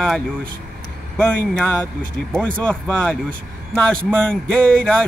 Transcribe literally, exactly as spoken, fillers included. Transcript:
Banhados de bons orvalhos, nas mangueiras.